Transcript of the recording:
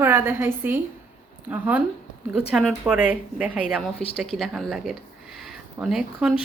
করা দেখাইছি, এখন গুছানোর পরে দেখাইলাম অফিসটা কিলাখান লাগে। অনেকক্ষণ।